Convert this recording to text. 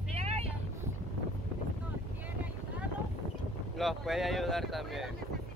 Los puede ayudar también.